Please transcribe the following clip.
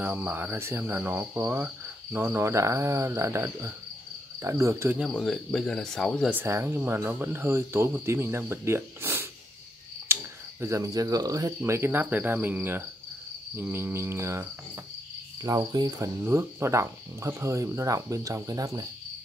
Mở ra xem là nó đã được chưa nhá mọi người. Bây giờ là 6 giờ sáng nhưng mà nó vẫn hơi tối một tí, mình đang bật điện. Bây giờ mình sẽ gỡ hết mấy cái nắp này ra, mình lau cái phần nước nó đọng, hấp hơi nó đọng bên trong cái nắp này.